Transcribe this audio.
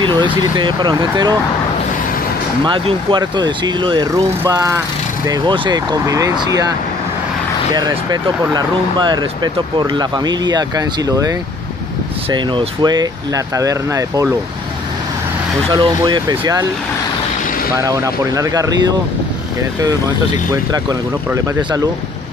Siloé City TV para el mundo entero. Más de un cuarto de siglo de rumba, de goce, de convivencia, de respeto por la rumba, de respeto por la familia acá en Siloé. Se nos fue la taberna de Polo. Un saludo muy especial para don Apolinar Garrido, que en este momento se encuentra con algunos problemas de salud.